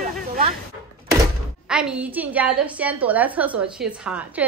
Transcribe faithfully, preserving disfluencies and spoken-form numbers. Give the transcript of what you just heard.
走吧。艾米一进家就先躲在厕所去擦，这。